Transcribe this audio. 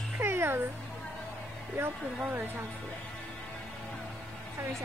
可以有普通人上去。上面。